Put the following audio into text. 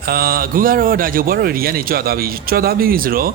အခုကတော့ဒါရုပ်ပွားတော်တွေဒီကနေကြွသွားပြီ။ကြွသွားပြီဆိုတော့။